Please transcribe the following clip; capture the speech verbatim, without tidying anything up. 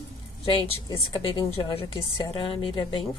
Gente, esse cabelinho de anjo aqui, esse arame, ele é bem